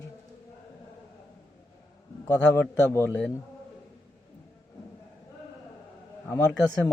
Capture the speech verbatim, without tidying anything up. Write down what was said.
কথাবার্তা বলেন। আমার কাছে।